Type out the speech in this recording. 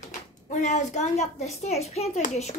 When I was going up the stairs, Panther just